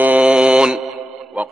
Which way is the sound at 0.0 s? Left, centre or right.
Right.